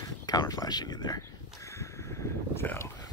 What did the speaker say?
Counterflashing in there. So.